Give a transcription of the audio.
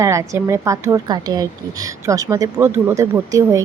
আছে, মানে পাথর কাটে আর কি। চশমাতে পুরো ধুলোতে ভর্তি হয়ে।